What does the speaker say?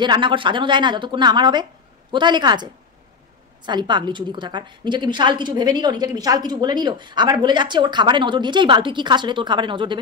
যে রান্নাঘর সাজানো যায় না যতক্ষণ না আমার হবে? কোথায় লেখা আছে? সালি পাগলি চুদি কোথাকার। নিজেকে বিশাল কিছু ভেবে নিল, নিজেকে বিশাল কিছু বলে নিল, আবার বলে যাচ্ছে ওর খাবারে নজর দিয়েছে। এই বাল, তুই কি খাস রে, তোর খাবারে নজর দেবে?